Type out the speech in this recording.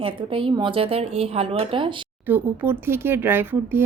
এতটাই মজাদার এই হালুয়াটা। তো উপর থেকে ড্রাই ফ্রুট দিয়ে।